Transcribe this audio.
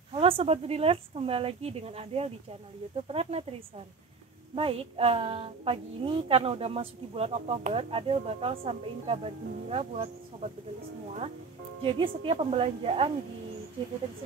Halo Sobat Bedilers, kembali lagi dengan Adel di channel YouTube Ratna Trison. Baik, pagi ini karena udah masuk di bulan Oktober, Adel bakal sampaikan kabar gembira buat Sobat Bedilers semua. Jadi setiap pembelanjaan di CV Trison